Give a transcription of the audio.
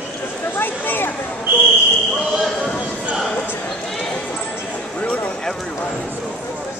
They're right there. We're looking everywhere.